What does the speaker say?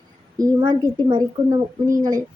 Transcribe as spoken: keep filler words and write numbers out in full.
ഈമാൻ കിട്ടി മരിക്കുന്ന മുഅ്മിനീങ്ങളിൽ.